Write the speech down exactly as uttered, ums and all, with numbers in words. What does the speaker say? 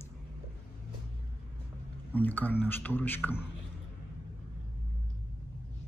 Уникальная шторочка.